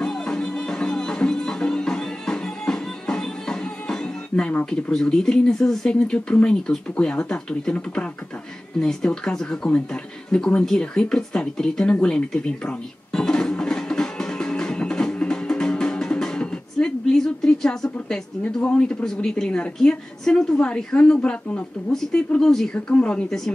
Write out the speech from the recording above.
Най-малките производители не са засегнати от промените, успокояват авторите на поправката. Днес те отказаха коментар. Не коментираха и представителите на големите винпроми. След близо 3 часа протести, недоволните производители на ракия се натовариха обратно на автобусите и продължиха към родните си.